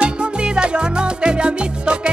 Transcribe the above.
Escondida yo no te había visto.